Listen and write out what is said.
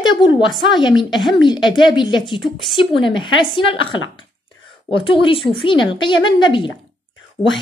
أدب الوصايا من أهم الآداب التي تكسبنا محاسن الأخلاق وتغرس فينا القيم النبيلة.